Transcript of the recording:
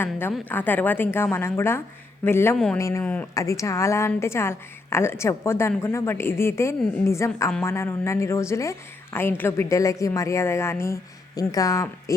అందం. ఆ తర్వాత ఇంకా మనం కూడా వెళ్ళము. నేను అది చాలా అంటే చాలా అలా చెప్పొద్దు అనుకున్నా, బట్ ఇది అయితే నిజం. అమ్మ నాన్న ఉన్నన్ని రోజులే ఆ ఇంట్లో బిడ్డలకి మర్యాద కానీ ఇంకా.